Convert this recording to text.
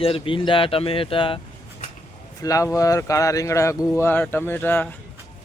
ભીંડા, ટમેટા, ફ્લાવર, કાળા રીંગણા, ગુવાર, ટમેટા.